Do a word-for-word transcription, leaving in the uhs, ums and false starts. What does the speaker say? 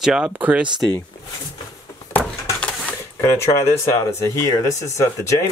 Job, Christy. Gonna try this out as a heater. This is at the J.